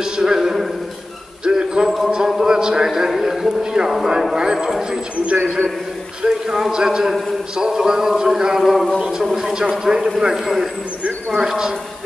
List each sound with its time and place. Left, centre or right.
0.0 s a sound: centre
4.6 s a man's voice: centre
6.2 s a man's voice: centre
8.9 s a man's voice: centre